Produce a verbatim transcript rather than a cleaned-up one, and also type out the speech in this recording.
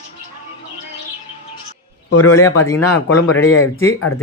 ஒரு வழியாக பார்த்தீங்கன்னா குழம்பு ரெடி ஆயிடுச்சு. அடுத்து.